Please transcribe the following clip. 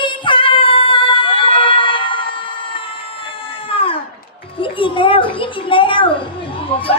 ค่ะ คิดอีกแล้วคิดอีกแล้ว